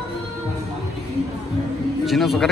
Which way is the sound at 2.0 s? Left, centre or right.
Centre.